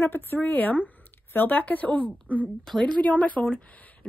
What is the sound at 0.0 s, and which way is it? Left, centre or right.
Speech, left.